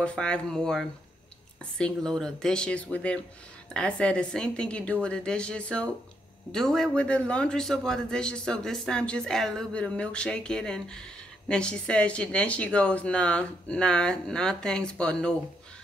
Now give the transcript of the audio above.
Or five more sink load of dishes with it. I said the same thing you do with the dishes soap, do it with the laundry soap or the dishes soap. This time just add a little bit of milk, shake it. And then she said, then she goes, nah, nah, nah, thanks, but no.